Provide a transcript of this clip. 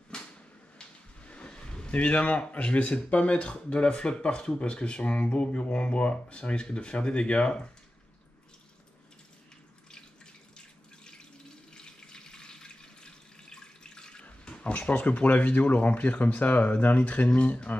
Évidemment, je vais essayer de pas mettre de la flotte partout parce que sur mon beau bureau en bois, ça risque de faire des dégâts. Alors je pense que pour la vidéo, le remplir comme ça d'1,5 litre,